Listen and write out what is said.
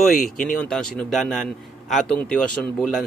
Kini unta ang sinugdanan atong tiwason bulan.